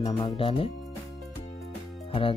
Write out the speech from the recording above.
नमक डालें, हरा।